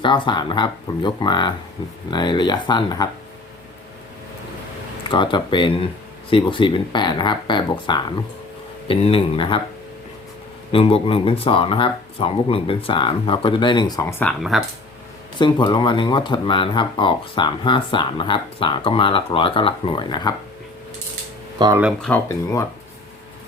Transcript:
93 นะครับ ผมยกมาในระยะสั้นนะครับ ก็จะเป็น4บวก4เป็น8นะครับ8บวก3เป็น1นะครับ1บวก1เป็น2นะครับ2บวก1เป็น3เราก็จะได้1 2 3นะครับ ซึ่งผลรางวัลในงวดถัดมานะครับ ออก 3 5 3 นะครับ3ก็มาหลักร้อยก็หลักหน่วยนะครับ ก็เริ่มเข้าเป็นงวด